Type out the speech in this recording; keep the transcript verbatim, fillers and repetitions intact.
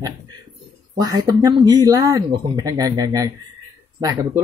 Wah, itemnya menghilang. Oh, enggak, enggak, enggak, enggak. Nah, kebetulan.